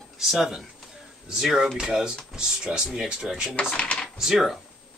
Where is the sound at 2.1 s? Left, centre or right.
Centre.